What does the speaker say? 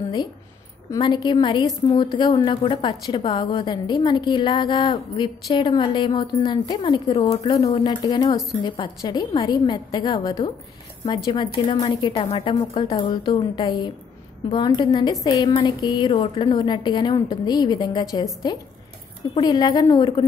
మనకి మరీ స్మూత్గా ఉన్నా కూడా పచ్చడి బాగోదండి. మనకి ఇలాగా విప్ చేయడం వల్ల ఏమవుతుందంటే మనకి రోట్లో నూరినట్టుగానే వస్తుంది పచ్చడి, మరీ మెత్తగా అవ్వదు. మధ్య మధ్యలో మనకి టమాటా ముక్కలు తగులుతూ ఉంటాయి, బాగుంటుందండి. సేమ్ మనకి రోట్లో నూరినట్టుగానే ఉంటుంది ఈ విధంగా చేస్తే. ఇప్పుడు ఇలాగ నూరుకున్న